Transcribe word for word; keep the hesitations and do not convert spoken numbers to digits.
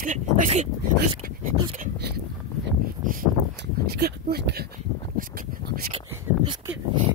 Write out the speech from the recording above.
Let's go, let's go, let's go, let's go, let's go, let's go, let's go, let's go.